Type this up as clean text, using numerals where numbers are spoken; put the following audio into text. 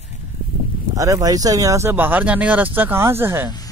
अरे भाई साहब, यहाँ से बाहर जाने का रास्ता कहाँ से है?